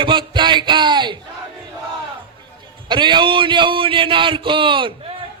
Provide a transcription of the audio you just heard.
बघताय काय? अरे येऊन येऊन येणार कोण?